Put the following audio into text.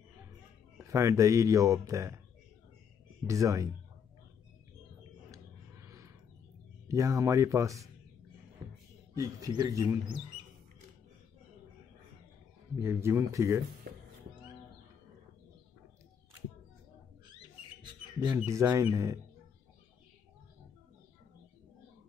Find the area of the design. यहाँ हमारे पास एक फिगर गिवन है, we have given figure. यहाँ डिज़ाइन है।